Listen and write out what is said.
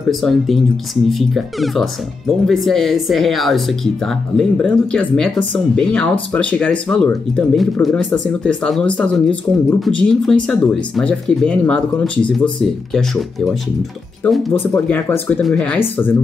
O pessoal entende o que significa inflação. Vamos ver se é real isso aqui, tá? Lembrando que as metas são bem altas para chegar a esse valor e também que o programa está sendo testado nos Estados Unidos com um grupo de influenciadores. Mas já fiquei bem animado com a notícia. E você, o que achou? Eu achei muito top. Então, você pode ganhar quase 50 mil reais fazendo